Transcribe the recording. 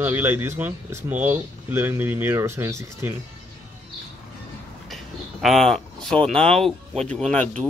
Gonna be like this one, small 11 millimeter or 7/16. So now what you're gonna do